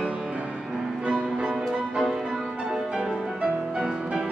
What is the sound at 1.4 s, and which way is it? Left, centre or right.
Music, centre.